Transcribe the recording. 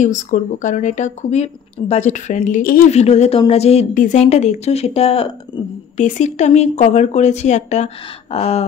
Use করব, কারণ এটা খুবই বাজেট ফ্রেন্ডলি। এই ভিডিওতে তোমরা যে ডিজাইনটা দেখছো সেটা বেসিকটা আমি কভার করেছি একটা।